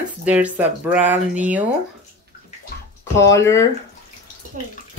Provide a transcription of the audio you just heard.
There's a brand new color.